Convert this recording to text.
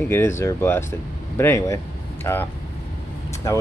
Think it is Zergblasted. But anyway, that